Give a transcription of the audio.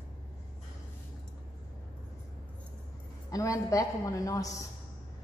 And around the back I want a nice